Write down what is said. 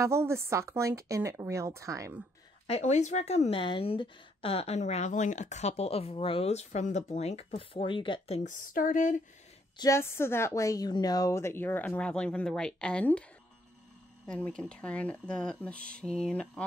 Unravel the sock blank in real time. I always recommend unraveling a couple of rows from the blank before you get things started, just so that way you know that you're unraveling from the right end. Then we can turn the machine